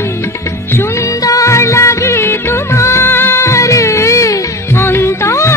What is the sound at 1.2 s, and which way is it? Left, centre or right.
Music of bollywood, left.